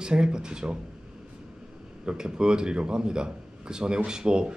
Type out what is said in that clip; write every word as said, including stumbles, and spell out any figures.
생일 파티죠. 이렇게 보여드리려고 합니다. 그 전에 혹시 뭐.